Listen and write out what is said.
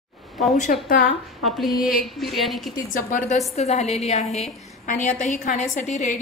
पाहू शकता आपली ही एक बिर्याणी किती जबरदस्त झालेली आहे आणि आता ही खाण्यासाठी रेडी.